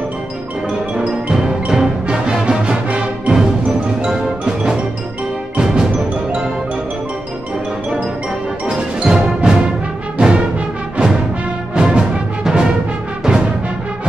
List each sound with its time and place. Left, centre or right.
0.7 s music: centre
3.6 s music: centre
8.6 s music: centre
11.7 s music: centre